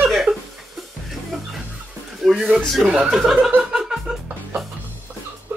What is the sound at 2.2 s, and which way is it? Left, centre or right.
Speech, centre.